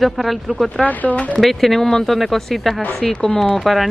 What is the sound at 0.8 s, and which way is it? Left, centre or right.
Speech, left.